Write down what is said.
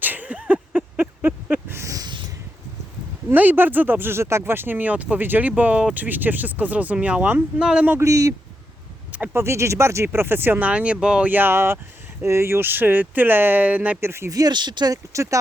No i bardzo dobrze, że tak właśnie mi odpowiedzieli, bo oczywiście wszystko zrozumiałam, no ale mogli powiedzieć bardziej profesjonalnie, bo ja już tyle najpierw i wierszy czytałam.